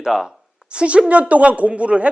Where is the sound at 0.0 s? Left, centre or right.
Centre.